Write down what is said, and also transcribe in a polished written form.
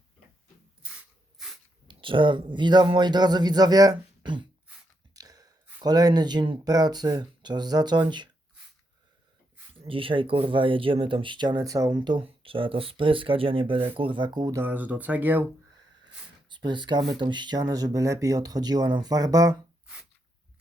Witam, moi drodzy widzowie. Kolejny dzień pracy, czas zacząć. Dzisiaj kurwa jedziemy tą ścianę całą tu. Trzeba to spryskać, ja nie będę kurwa kół aż do cegieł. Spryskamy tą ścianę, żeby lepiej odchodziła nam farba.